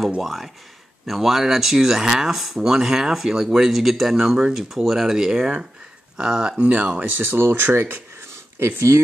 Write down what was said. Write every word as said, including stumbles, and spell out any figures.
A y. Now, why did I choose a half? One half? You're like, where did you get that number? Did you pull it out of the air? Uh, no, it's just a little trick. If you